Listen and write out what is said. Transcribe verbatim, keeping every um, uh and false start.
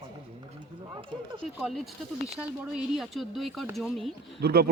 সেই কলেজটা তো বিশাল বড় এরিয়া, চোদ্দ একর জমি। দুর্গাপুর।